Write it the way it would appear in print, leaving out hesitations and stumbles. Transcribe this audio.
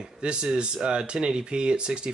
This is 1080p at 60